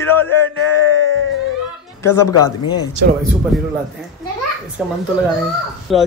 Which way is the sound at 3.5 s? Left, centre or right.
Centre.